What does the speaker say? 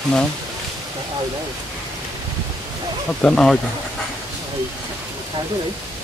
ណា ឲ្យដែរ អត់ទាន់ឲ្យទេ។ ហើយទៅ។